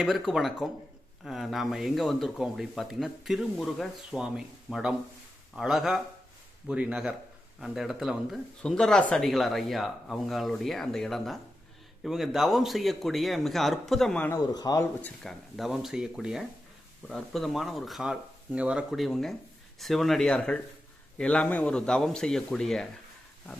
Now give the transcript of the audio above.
அனைவருக்கும் வணக்கம். நாம் எங்கே வந்திருக்கோம் அப்படின்னு பார்த்தீங்கன்னா, திருமுருக சுவாமி மடம், அழகாபுரி நகர். அந்த இடத்துல வந்து சுந்தரராச அடிகளார் ஐயா அவங்களுடைய அந்த இடம் தான். இவங்க தவம் செய்யக்கூடிய மிக அற்புதமான ஒரு ஹால் வச்சுருக்காங்க. தவம் செய்யக்கூடிய ஒரு அற்புதமான ஒரு ஹால். இங்கே வரக்கூடியவங்க சிவனடியார்கள் எல்லாமே ஒரு தவம் செய்யக்கூடிய.